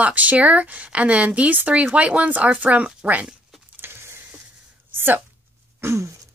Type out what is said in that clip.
Share, and then these three white ones are from Ren. So,